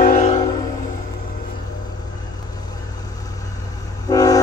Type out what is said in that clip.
(no speech)